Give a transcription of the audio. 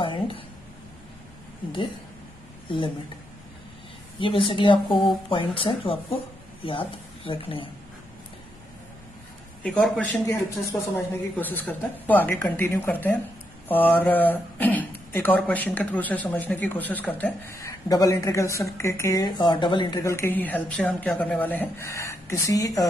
Find the limit. ये basically आपको वो पॉइंट्स हैं जो आपको याद रखने हैं। एक और क्वेश्चन की हेल्प से इसको समझने की कोशिश करते हैं, तो आगे कंटिन्यू करते हैं और एक और क्वेश्चन के थ्रू से समझने की कोशिश करते हैं। डबल इंटीग्रल के ही हेल्प से हम क्या करने वाले हैं, किसी।